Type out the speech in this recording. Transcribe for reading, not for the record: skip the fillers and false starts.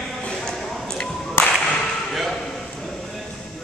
Yep.